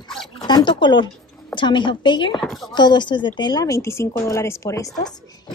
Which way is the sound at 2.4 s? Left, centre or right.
Centre.